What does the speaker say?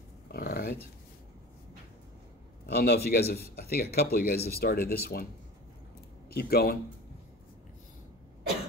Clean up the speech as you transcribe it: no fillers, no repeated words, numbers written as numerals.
All right. I don't know if you guys have, I think a couple of you guys have started this one. Keep going.